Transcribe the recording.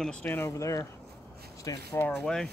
Gonna stand over there, stand far away.